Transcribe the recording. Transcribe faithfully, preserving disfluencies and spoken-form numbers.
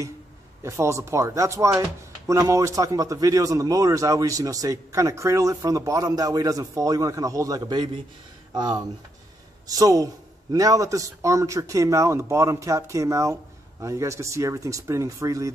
It falls apart. That's why when I'm always talking about the videos on the motors, I always, you know, say kind of cradle it from the bottom. That way it doesn't fall. You wanna kind of hold it like a baby. Um, so now that this armature came out and the bottom cap came out, uh, you guys can see everything spinning freely.